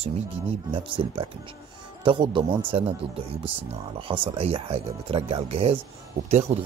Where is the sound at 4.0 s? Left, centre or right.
Centre.